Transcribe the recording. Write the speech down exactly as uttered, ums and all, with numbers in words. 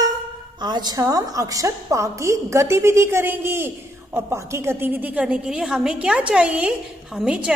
आज हम अक्षर पा की गतिविधि करेंगे और पा की गतिविधि करने के लिए हमें क्या चाहिए? हमें चाहिए।